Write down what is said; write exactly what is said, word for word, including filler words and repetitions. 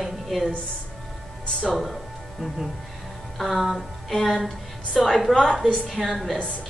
Is solo. Mm-hmm. Um, and so I brought this canvas.